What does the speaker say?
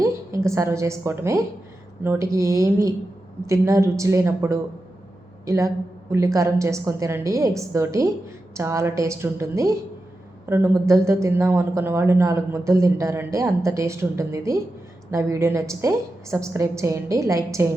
ఇంకా సర్వ్ చేసుకోవటమే. నోటికి ఏమి తిన్నా రుచి లేనప్పుడు ఇలా ఉల్లికారం చేసుకొని తినండి ఎగ్స్ తోటి, చాలా టేస్ట్ ఉంటుంది. 2 ముద్దలతో తిందాం అనుకున్న వాళ్ళు 4 ముద్దలు తింటారండి, అంత టేస్ట్ ఉంటుంది ఇది. నా వీడియో నచ్చితే సబ్స్క్రైబ్ చేయండి, లైక్ చేయండి.